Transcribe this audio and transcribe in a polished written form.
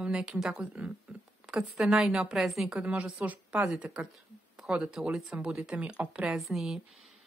Nekim tako, kad ste najneoprezniji, kad možda se už pazite kad hodate ulicom, budite mi oprezniji.